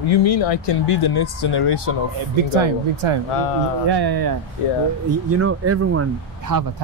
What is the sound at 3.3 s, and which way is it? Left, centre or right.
Speech, left.